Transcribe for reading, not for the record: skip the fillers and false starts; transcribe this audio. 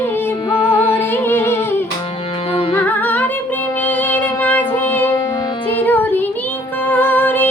ভরে, তোমার প্রেমের মাঝে চিরঋণী করে।